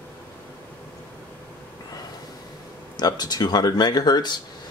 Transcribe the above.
Up to 200 megahertz.